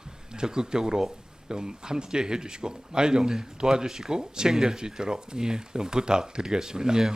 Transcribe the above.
적극적으로 좀 함께 해주시고 많이 좀 도와주시고 시행될 수 있도록 좀 부탁드리겠습니다. 예.